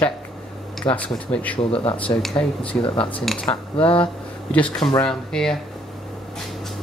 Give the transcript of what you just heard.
Check the glassware to make sure that that's okay. You can see that that's intact there. We just come round here.